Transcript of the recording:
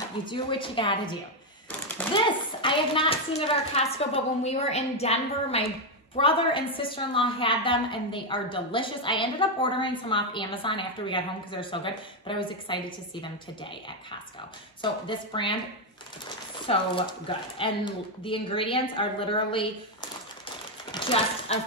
You do what you gotta do. This, I have not seen at our Costco, but when we were in Denver, my brother and sister-in-law had them and they are delicious. I ended up ordering some off Amazon after we got home because they're so good, but I was excited to see them today at Costco. So this brand, so good. And the ingredients are literally just a